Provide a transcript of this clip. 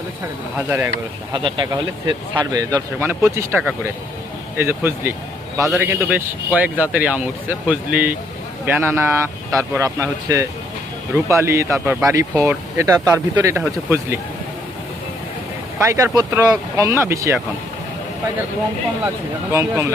1000 1100, 1000 টাকা হলে ছাড়বে দর্শক, মানে 25 টাকা করে। এই যে ফজলি, বাজারে কিন্তু বেশ কয়েক জাতেরই আম উঠছে, ফজলি, ব্যানানা, তারপর আপনার হচ্ছে রূপালি, তারপর বারি ফোর, এটা তার ভিতরে এটা হচ্ছে ফজলি। পাইকার পত্র কম না বেশি এখন? পাইকার কম কম লাগছে এখন। কম কম।